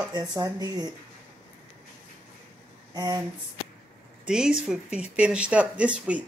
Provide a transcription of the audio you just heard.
As I need it. And these would be finished up this week.